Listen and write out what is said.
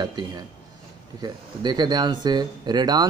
जाती हैं। ठीक है, तो देखें ध्यान से, रेडॉन।